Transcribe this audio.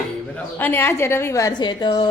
અને આજે રવિવાર છે તો.